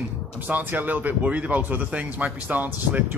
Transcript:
I'm starting to get a little bit worried about other things might be starting to slip.